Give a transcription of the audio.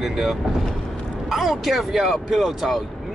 In there. I don't care if y'all pillow talk.